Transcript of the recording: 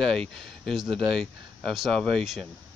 Day is the day of salvation.